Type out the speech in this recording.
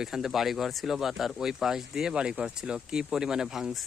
ওইখান থেকে বাড়ি ঘর ছিল বা তার ওই পাশ দিয়ে বাড়ি ঘর ছিল, কি পরিমাণে ভাঙছে।